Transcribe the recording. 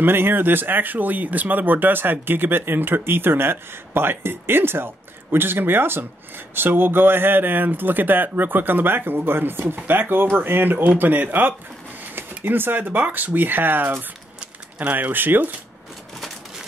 A minute here, this motherboard does have gigabit Ethernet by Intel, which is going to be awesome. So we'll go ahead and look at that real quick on the back, and we'll go ahead and flip back over and open it up. Inside the box, we have an I/O shield.